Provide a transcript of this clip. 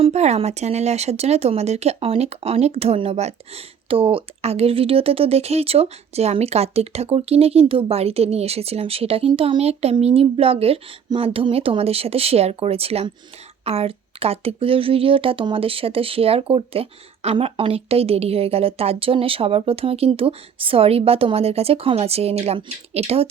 আর আমার চ্যানেলে আসার জন্য তোমাদেরকে অনেক অনেক ধন্যবাদ। তো আগের ভিডিওতে তো দেখেইছো যে আমি কার্তিক ঠাকুর কিনে কিন্তু বাড়িতে নিয়ে এসেছিলাম, সেটা কিন্তু আমি একটা মিনি ব্লগের মাধ্যমে তোমাদের সাথে শেয়ার করেছিলাম। আর কার্তিক পুজোর ভিডিওটা তোমাদের সাথে শেয়ার করতে আমার অনেকটাই দেরি হয়ে গেল, তার জন্যে সবার প্রথমে কিন্তু সরি বা তোমাদের কাছে ক্ষমা চেয়ে নিলাম। এটা হচ্ছে।